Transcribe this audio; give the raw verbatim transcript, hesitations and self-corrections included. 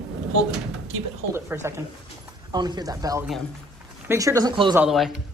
Hold it. Keep it. Hold it for a second. I want to hear that bell again. Make sure it doesn't close all the way.